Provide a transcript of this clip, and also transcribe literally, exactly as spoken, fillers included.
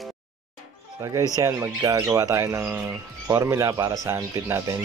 So guys, yan, maggagawa tayo ng formula para sa handfeed natin.